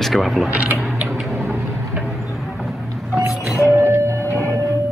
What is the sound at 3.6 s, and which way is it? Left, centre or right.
Music, left.